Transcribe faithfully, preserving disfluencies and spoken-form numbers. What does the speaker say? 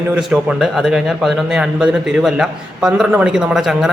സ്റ്റോപ്പുണ്ട്. അത് കഴിഞ്ഞാൽ പതിനൊന്ന് അൻപതിന് തിരുവല്ല, പന്ത്രണ്ട് മണിക്ക് നമ്മുടെ ചങ്ങന.